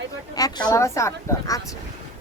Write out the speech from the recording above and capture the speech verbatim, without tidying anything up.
একশো। কালার আছে আটটা। আচ্ছা।